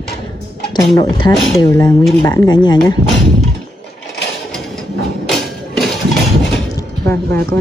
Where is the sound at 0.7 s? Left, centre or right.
Centre.